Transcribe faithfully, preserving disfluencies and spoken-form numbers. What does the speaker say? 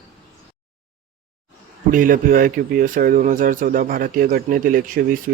पुढील P Y Q P S I दोन हजार चौदा. भारतीय घटनेतील एकशे वीस.